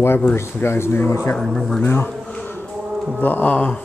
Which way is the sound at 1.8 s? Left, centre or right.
Left.